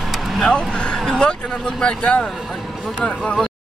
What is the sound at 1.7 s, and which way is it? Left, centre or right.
Speech, centre.